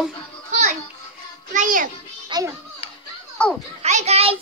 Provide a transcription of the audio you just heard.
Hi. Right here. Right here. Oh, hi guys.